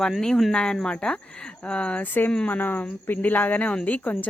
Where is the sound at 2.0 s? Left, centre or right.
Left.